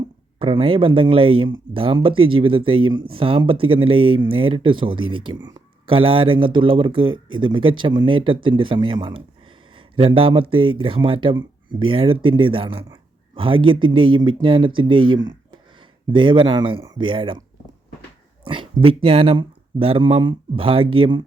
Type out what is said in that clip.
പ്രണയബന്ധങ്ങളെയും ദാമ്പത്യ ജീവിതത്തെയും സാമ്പത്തിക നിലയെയും നേരിട്ട് സ്വാധീനിക്കും. കലാരംഗത്തുള്ളവർക്ക് ഇത് മികച്ച മുന്നേറ്റത്തിന്റെ സമയമാണ്. രണ്ടാമത്തെ ഗ്രഹമാറ്റം വ്യാഴത്തിന്റേതാണ്. ഭാഗ്യത്തിന്റെയും വിജ്ഞാനത്തിന്റെയും ദേവനാണ് വ്യാഴം. വിജ്ഞാനം, ധർമ്മം, ഭാഗ്യം.